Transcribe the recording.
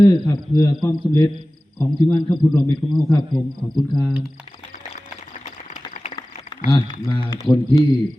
อครับเพื่อความสำเร็จของทีมงานคำผุนรวมมิตรของเราครับผมขอบคุณครับ อ่ะมาคนที่